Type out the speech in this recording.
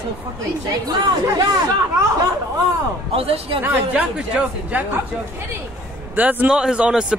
No, Jack! Shut up! Shut up! I was actually gonna Nah, Jack was joking. Jack was joking. That's not his honest.